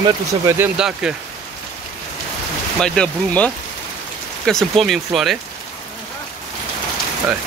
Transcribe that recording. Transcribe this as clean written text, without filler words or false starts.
Metru să vedem dacă mai dă brumă, că sunt pomi în floare. Hai.